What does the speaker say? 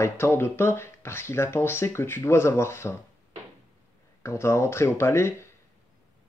Et tant de pain parce qu'il a pensé que tu dois avoir faim. Quant à entrer au palais,